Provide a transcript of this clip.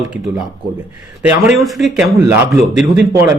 কিন্তু লাভ করবে। তাই আমার এই অনুষ্ঠানটি কেমন লাগলো, দীর্ঘদিন পর আমি